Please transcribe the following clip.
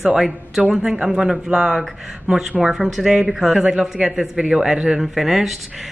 So I don't think I'm gonna vlog much more from today because I'd love to get this video edited and finished.